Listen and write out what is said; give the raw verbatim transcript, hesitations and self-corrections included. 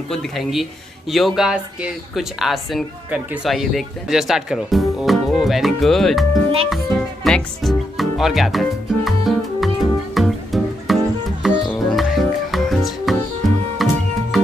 हमको दिखाएंगी योगा के कुछ आसन करके। सो आइए देखते हैं। स्टार्ट करो। ओहो, very good. Next next और क्या आता है? Oh my God.